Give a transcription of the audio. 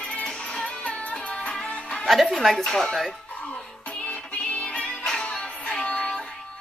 I definitely like this part though.